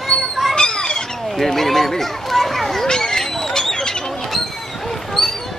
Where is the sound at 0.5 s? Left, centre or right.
Left.